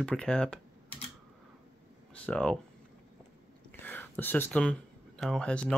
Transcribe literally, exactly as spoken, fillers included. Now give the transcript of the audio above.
Supercap. So the system now has no